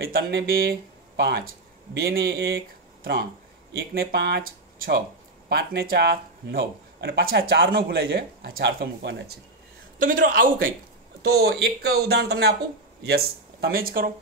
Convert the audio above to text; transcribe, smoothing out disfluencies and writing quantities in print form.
પછી 3 ને 2 5, 2 ને 1 3, 1 ને 5 6, 5 ને 4 9, અને પાછા 4 ન ભૂલાઈ જાય, આ 4 તો મૂકવાના જ છે. તો મિત્રો, આવું કંઈક. તો એક ઉદાહરણ તમને આપું. યસ, તમે જ કરો.